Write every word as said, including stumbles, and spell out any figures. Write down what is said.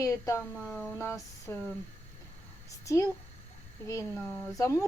Там е, у нас е, стіл, він е, замур.